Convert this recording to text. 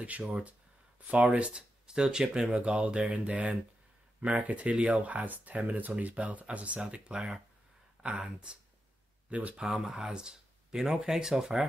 Shorts. Forrest still chipping in with a goal there and then. Mark Attilio has 10 minutes on his belt as a Celtic player. And Lewis Palmer has been okay so far.